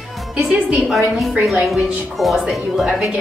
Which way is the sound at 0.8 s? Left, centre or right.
Centre.